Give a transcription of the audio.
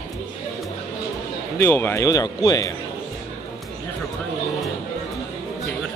600有点贵啊。没事，可以给个。